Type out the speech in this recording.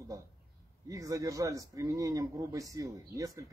Их задержали с применением грубой силы. Несколько.